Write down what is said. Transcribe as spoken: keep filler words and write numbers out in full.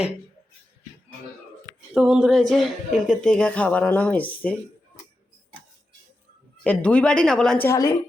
তো বন্ধুরা, এই যে কালকে থেকে খাবার আনা হয়েছে। এ দুই বাটি না বলানছে হালিম।